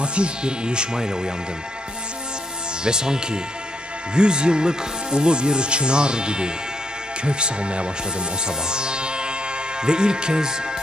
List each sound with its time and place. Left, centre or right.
0.0 s speech: right
2.8 s speech: right
8.5 s music: right
9.8 s speech: right